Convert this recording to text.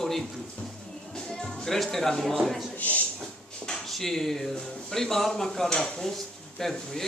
Ritm, creșterea animalelor. Și prima armă care a fost pentru ei.